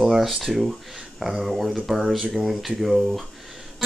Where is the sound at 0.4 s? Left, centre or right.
Centre.